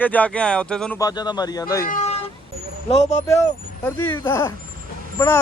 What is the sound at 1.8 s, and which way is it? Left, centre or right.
Speech, left.